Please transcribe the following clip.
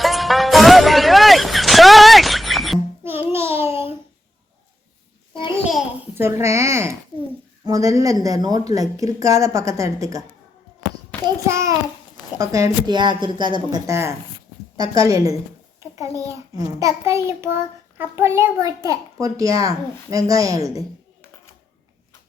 என்ன சொல்லு. சொல்கிறேன். முதல்ல இந்த நோட்டில் கிறுக்காத பக்கத்தை எடுத்துக்க. பக்கம் எடுத்துட்டியா? கிறுக்காத பக்கத்தை. தக்காளி எழுது. தக்காளியா? ம். தக்காளி போ அப்போலே போட்டேன். போட்டியா? வெங்காயம் எழுது.